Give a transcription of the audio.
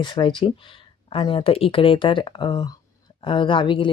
नेसवायची. आणि आता इकडे तर गावी गेले.